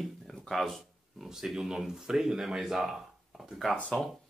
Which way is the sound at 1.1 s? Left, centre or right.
Centre.